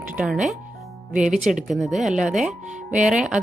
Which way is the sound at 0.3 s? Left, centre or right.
Right.